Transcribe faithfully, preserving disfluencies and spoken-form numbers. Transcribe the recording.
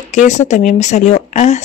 Que esta también me salió a